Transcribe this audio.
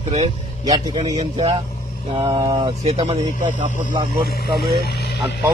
आहे. या ठिकाणी यांच्या शेतामध्ये हे काय कापूस लागवड चालू आहे आणि पाऊस.